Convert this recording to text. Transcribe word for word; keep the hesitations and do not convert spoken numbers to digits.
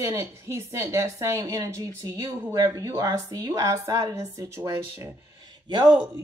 Sent it, he sent that same energy to you, whoever you are. See, you outside of this situation. Yo,